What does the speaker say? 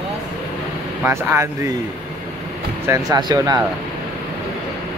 Mas Andi. Sensasional.